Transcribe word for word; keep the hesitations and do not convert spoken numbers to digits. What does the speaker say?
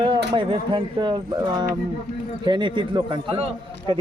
मैबे फॅनचं fan येतात लोकांचं कधी.